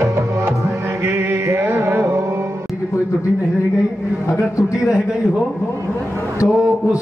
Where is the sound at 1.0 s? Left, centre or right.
Right.